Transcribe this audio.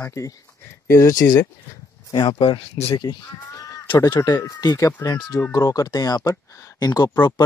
की ये जो चीज़ है यहाँ पर, जैसे कि छोटे छोटे टी के प्लांट्स जो ग्रो करते हैं यहाँ पर, इनको प्रॉपर।